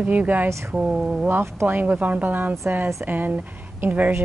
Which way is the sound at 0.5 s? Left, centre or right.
Right.